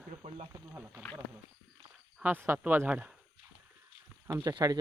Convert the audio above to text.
हा सातवा झाड आमच्या शाळेच्या.